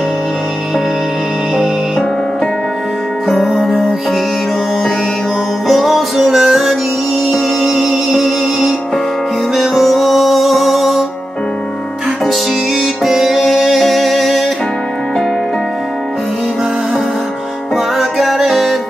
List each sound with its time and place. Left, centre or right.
3.3 s music: centre
5.7 s music: centre
13.0 s music: centre
17.7 s music: centre